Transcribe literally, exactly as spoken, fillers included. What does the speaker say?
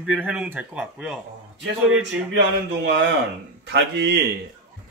준비를 해놓으면 될 것 같고요. 채소를 준비하는 동안 닭이